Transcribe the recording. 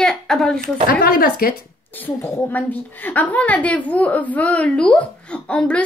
À part les chaussures. À part les baskets. Qui sont trop magnifiques. Après, on a des velours en bleu.